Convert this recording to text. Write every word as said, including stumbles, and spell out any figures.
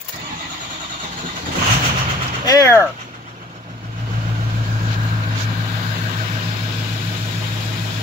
Air.